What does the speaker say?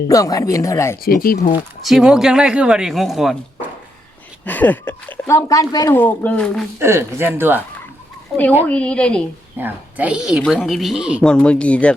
รวมกันเป็นเท่าไหร่ 16 16 จังได๋คือว่าเลขหกคน รวมกันเป็น 61 เออ ซั่นตั๊ว นี่หกอีหลีเด้นี่ อ้าว ใจเบิ่งดีๆ งวดเมื่อกี้จะ